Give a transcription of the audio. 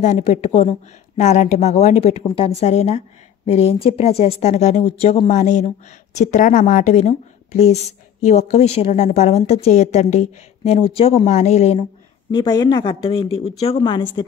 దాన్ని పెట్టుకోను, నాలాంటి మగవాడిని పెట్టుకుంటాను, సరేనా? మీరేం చెప్పినా చేస్తాను కానీ ఉద్యోగం మానేయను. చిత్ర, నా మాట విను ప్లీజ్. ఈ ఒక్క విషయంలో నన్ను బలవంతం చేయొద్దండి. నేను ఉద్యోగం మానేయలేను. నీ భయం నాకు అర్థమైంది. ఉద్యోగం మానేస్తే